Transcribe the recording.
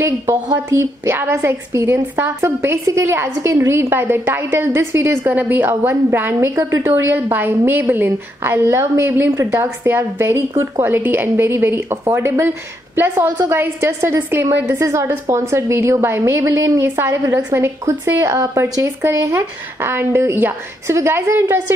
एक बहुत ही प्यारा सा experience था। So basically, as you can read by the title, this video is gonna be a one brand makeup tutorial by Maybelline. I love Maybelline products, they are very good quality and very very affordable. Plus also guys, just a disclaimer, this is not a sponsored video by Maybelline. ये सारे products मैंने खुद से purchase करे हैं and yeah, so if you guys are interested